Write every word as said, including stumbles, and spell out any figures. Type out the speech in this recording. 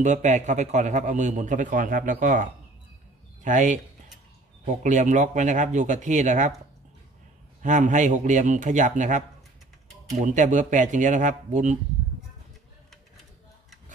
เบอร์แปดเข้าไปก่อนนะครับเอามือหมุนเข้าไปก่อนครับแล้วก็ ใช้ หกเหลี่ยมล็อกไว้นะครับอยู่กับที่นะครับ ห้ามให้หกเหลี่ยมขยับนะครับ หมุนแต่เบอร์แปดอย่างเดียวนะครับบุญ